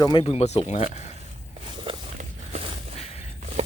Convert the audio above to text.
เราไม่พึงประสงค์นะฮะ